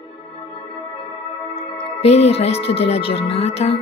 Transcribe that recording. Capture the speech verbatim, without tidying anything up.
Per il resto della giornata.